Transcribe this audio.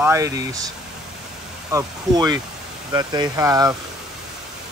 Varieties of koi that they have.